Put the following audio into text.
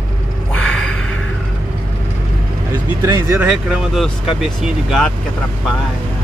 Aí os bitrenzeiros reclamam dos cabecinhas de gato que atrapalham.